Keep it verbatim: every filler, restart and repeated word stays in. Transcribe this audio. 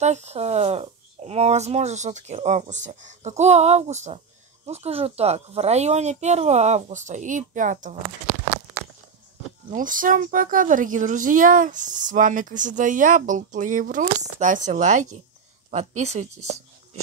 так, э, возможно, все-таки в августе. Какого августа? Ну, скажу так, в районе первого августа и пятого. Ну, всем пока, дорогие друзья. С вами, как всегда, я был PlayBrus. Ставьте лайки, подписывайтесь.